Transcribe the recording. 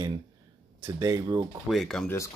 Today, real quick, I'm just